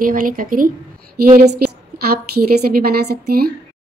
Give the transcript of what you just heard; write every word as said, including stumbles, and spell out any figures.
वाली ककड़ी। ये रेसिपी आप खीरे से भी बना सकते हैं।